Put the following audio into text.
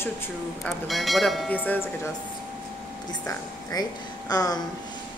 Shoot through abdomen, whatever the case is, I could just put the stand, right?